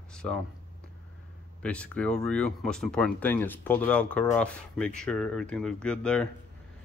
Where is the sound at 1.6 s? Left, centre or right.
Centre.